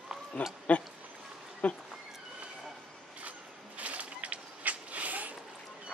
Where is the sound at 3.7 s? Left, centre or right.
Right.